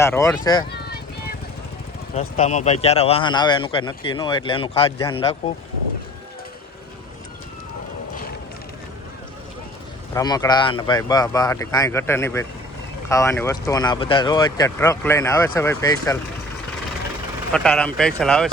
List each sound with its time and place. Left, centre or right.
0.0 s speech: centre
0.7 s vehicle: left
2.1 s speech: centre
10.2 s speech: centre
17.5 s speech: centre